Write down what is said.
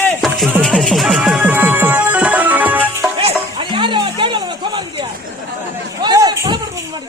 அது யாரு? கேட்கல, கோமா இருக்கியா? பலப்பட போக மாட்டேங்குது.